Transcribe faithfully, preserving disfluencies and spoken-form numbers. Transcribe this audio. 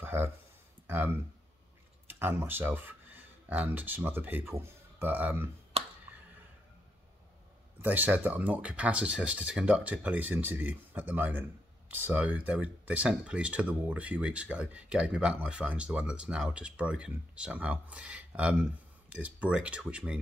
For her um, and myself and some other people. But um, they said that I'm not capacitous to conduct a police interview at the moment. So they were, they sent the police to the ward a few weeks ago, gave me back my phones, the one that's now just broken somehow. Um, it's bricked, which means